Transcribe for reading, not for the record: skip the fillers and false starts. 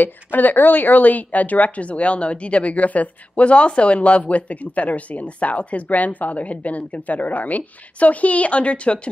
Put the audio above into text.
One of the early directors that we all know, D.W. Griffith, was also in love with the Confederacy in the South. His grandfather had been in the Confederate Army. So he undertook to